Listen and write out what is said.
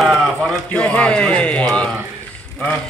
发了掉啊，就是啊。